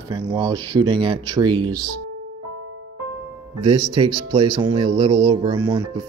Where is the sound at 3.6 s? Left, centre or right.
Centre.